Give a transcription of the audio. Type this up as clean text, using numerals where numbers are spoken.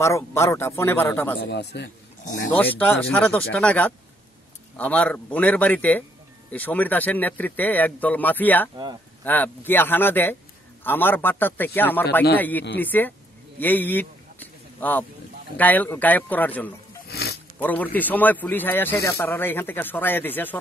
12টা, 11:45 বাজে, 10টা, 10:30 নাগাদ আমার বোনের বাড়িতে এই সমীর দাসের নেতৃত্বে একদল মাফিয়া গিয়া হানা দেয়। আমার বাট্টার থেকে আমার বাইকটা ইট নিচে, এই ইট গায়েব করার জন্য। পরবর্তী সময় পুলিশ আইয়া সেরা তারা এখান থেকে সরাইয়া দিছে।